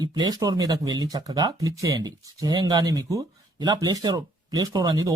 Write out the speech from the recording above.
ఈ play store మీదకి వెళ్ళి చక్కగా క్లిక్ చేయండి. చేయంగానే మీకు ఇలా ప్లే స్టోర్ అనేది.